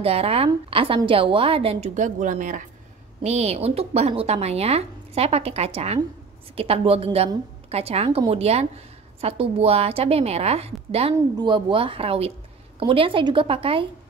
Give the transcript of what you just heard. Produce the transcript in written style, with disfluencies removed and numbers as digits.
garam, asam jawa, dan juga gula merah. Nih, untuk bahan utamanya saya pakai kacang, sekitar 2 genggam kacang, kemudian 1 buah cabai merah dan 2 buah rawit. Kemudian saya juga pakai